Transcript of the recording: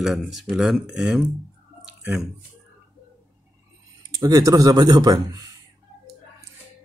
9 mm. Okey, terus dapat jawapan.